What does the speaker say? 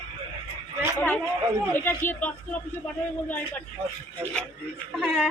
এটা যে বাস্তব অফিসে পাঠাবে বলবে আমি পাঠিয়ে। হ্যাঁ।